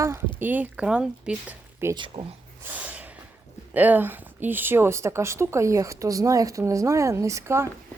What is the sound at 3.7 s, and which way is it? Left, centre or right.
Speech, right.